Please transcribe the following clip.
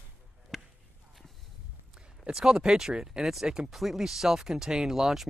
It's called the Patriot, and it's a completely self-contained launch